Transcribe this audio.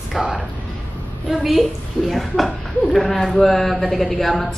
Score. Ruby? Iya. Karena gue gak tega-tega amat.